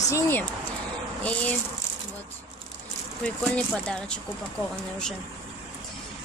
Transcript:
И вот прикольный подарочек упакованный уже.